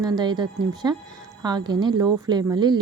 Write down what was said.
ಇನ್ನೊಂದು 5-10 ನಿಮಿಷ ಹಾಗೆಯೇ ಲೋ ಫ್ಲೇಮಲ್ಲಿ.